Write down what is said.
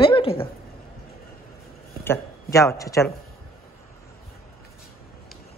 नहीं बैठेगा? चल जाओ, अच्छा चलो।